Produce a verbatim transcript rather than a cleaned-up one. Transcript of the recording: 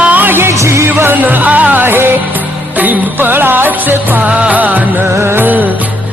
हे जीवन आहे पिंपळाचे पान.